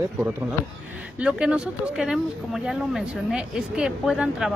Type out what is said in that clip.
Por otro lado. Lo que nosotros queremos, como ya lo mencioné, es que puedan trabajar.